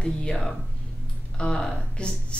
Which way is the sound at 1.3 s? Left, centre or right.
Centre.